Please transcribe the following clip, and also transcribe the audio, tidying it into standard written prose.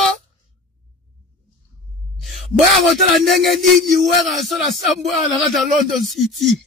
Boya kotala ndenge nini Werrason asambwa na kati ya London City.